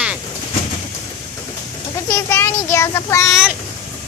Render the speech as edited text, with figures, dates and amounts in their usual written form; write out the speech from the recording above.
Uncle T, is there any gills a plant?